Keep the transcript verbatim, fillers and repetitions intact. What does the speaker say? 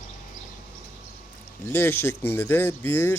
L şeklinde de bir.